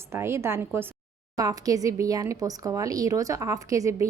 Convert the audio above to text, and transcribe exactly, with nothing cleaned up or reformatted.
వస్తాయి. దానికోసం half KG బియ్యాన్ని పోసుకోవాలి. ఈరోజు హాఫ్ కేజీ బియ్యం.